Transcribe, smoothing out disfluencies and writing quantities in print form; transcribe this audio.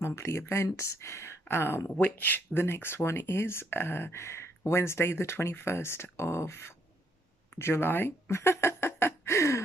Monthly events, which the next one is Wednesday, the 21st of July.